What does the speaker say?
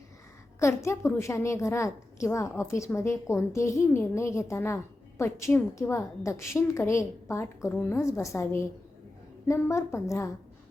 कर्त्या पुरुषाने घरात किंवा ऑफिसमध्ये कोणतेही निर्णय घेताना पश्चिम किंवा दक्षिणकडे पाठ करूनच बसावे. नंबर 15.